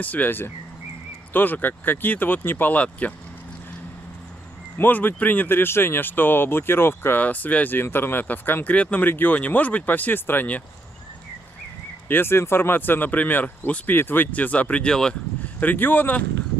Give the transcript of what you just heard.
Связи. Тоже как какие-то вот неполадки. Может быть принято решение, что блокировка связи интернета в конкретном регионе, может быть по всей стране. Если информация, например, успеет выйти за пределы региона,